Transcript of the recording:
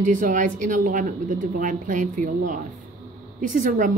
Desires in alignment with the divine plan for your life. This is a